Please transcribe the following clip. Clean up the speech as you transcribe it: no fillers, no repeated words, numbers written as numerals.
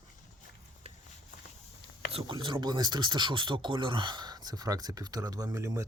Цоколь зроблений з 306 кольору. Це фракція 1,5-2 мм.